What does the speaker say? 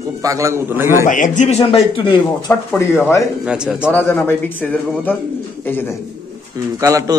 খুব পাগলা কবুতর নাকি ভাই? এক্সিবিশন ভাই একটু নিয়ে ছটপড়ি হয়। আচ্ছা, ধরা যায় না ভাই, বিগ সাইজের কবুতর। এই যে দেখেন, কালারটাও।